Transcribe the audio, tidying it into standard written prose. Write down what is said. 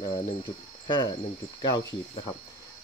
1.5 1.9 ขีดนะครับ